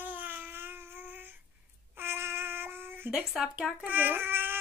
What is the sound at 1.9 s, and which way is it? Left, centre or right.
Child singing, right.